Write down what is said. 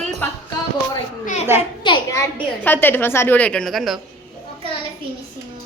പക്കാ ബോറായിട്ടുണ്ട്. സത്യമായിട്ട് ഫ്രണ്ട്സ്, അടിപൊളിയായിട്ടുണ്ട്, കണ്ടോ? ഒക്കെ നല്ല ഫിനിഷിങ്.